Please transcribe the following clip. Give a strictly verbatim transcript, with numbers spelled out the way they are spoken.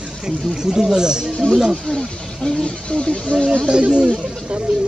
Kudu, kudu gala. Ulang. Tiger.